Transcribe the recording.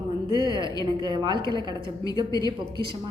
வந்து எனக்கு வாழ்க்கையில் கிடச்ச மிகப்பெரிய பொக்கிஷமாக.